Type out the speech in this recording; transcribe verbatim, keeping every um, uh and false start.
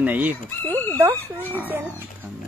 ¿Tiene hijos? Sí, dos niños tiene. Ah, también.